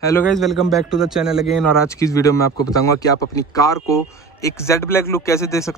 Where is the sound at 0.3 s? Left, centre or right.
Centre.